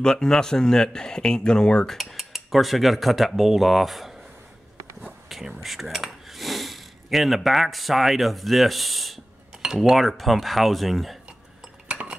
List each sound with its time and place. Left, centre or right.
0.0 s speech: centre
2.0 s cutlery: centre
5.6 s cutlery: centre
6.2 s speech: centre
9.8 s cutlery: centre
11.9 s a sound: centre